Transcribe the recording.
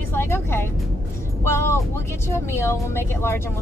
He's like, okay, well, we'll get you a meal, we'll make it large, and we'll